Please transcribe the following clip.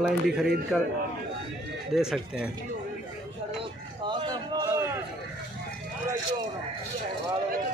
Online भी ख़रीद कर दे सकते हैं।